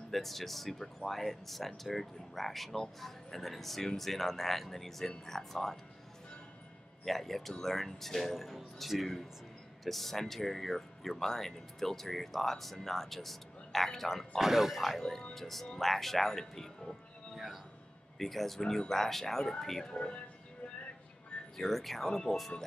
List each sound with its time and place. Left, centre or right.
0.1 s speech: centre
7.1 s speech: centre
14.4 s speech: centre
14.8 s speech: centre
18.2 s speech: centre
19.9 s speech: left
21.5 s speech: centre